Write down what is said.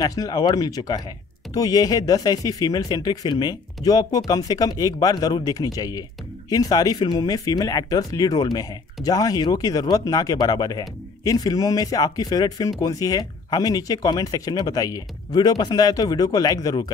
National award मिल चुका है। तो ये है 10 ऐसी फीमेल सेंट्रिक फिल्में जो आपको कम से कम एक बार ज़रूर देखनी चाहिए। इन सारी फिल्मों में female actors lead role में हैं, जहां हीरो की ज़रूरत ना के बराबर है। इन फिल्मों में से आपकी फेवरेट फिल्म कौन सी है, हमें नीचे कमेंट सेक्शन में बताइए। वीडियो पसंद आए तो वीडियो को लाइक ज़रूर करें।